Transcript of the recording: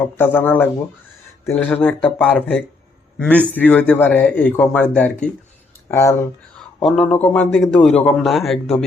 সবটা জানা লাগবো, তাহলে সেটা একটা পারফেক্ট মিস্ত্রি হইতে পারে এই কোম্পানিতে আর কি। আর অন্যান্য কোম্পানিতে কিন্তু ওই রকম না একদমই।